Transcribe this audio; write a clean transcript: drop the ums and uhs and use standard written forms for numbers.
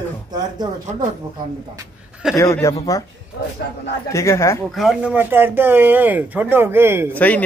तार दो, छोड़ो बुखार ने। क्या हो गया पापा? ठीक है? बुखार ने मत तार दो, ये छोड़ोगे। सही नहीं।